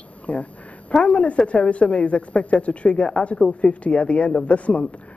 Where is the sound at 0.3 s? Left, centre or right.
Left.